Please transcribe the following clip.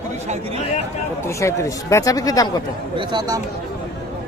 32, 37। বেচা বিক্রির দাম কত? বেচা দাম।